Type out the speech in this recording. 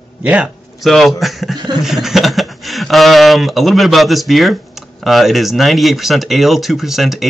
Yeah. So, a little bit about this beer. It is 98% ale, 2%